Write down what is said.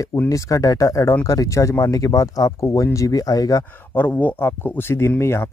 19 का data add on का recharge मारने के बाद आपको 1 GB आएगा और वो आपको उसी दिन में यहाँ।